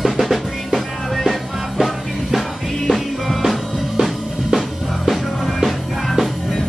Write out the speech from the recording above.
Brindo una vez más por mis amigos, solo están.